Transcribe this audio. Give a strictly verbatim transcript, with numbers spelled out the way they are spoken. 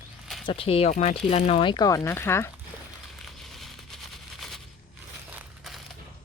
จะเทออกมาทีละน้อยก่อนนะคะ